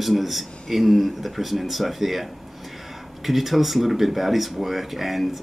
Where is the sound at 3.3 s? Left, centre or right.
Centre.